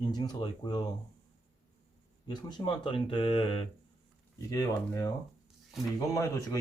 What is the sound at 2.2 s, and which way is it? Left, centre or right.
Speech, centre.